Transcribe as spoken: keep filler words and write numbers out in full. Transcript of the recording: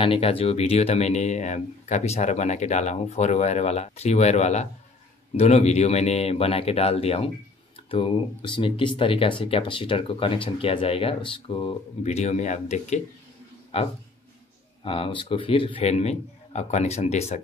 आने का जो वीडियो था मैंने काफ़ी सारा बना के डाला हूँ, फोर वायर वाला, थ्री वायर वाला, दोनों वीडियो मैंने बना के डाल दिया हूँ। तो उसमें किस तरीक़ा से कैपेसिटर को कनेक्शन किया जाएगा उसको वीडियो में आप देख के आप आ, उसको फिर फैन में आप कनेक्शन दे सकते।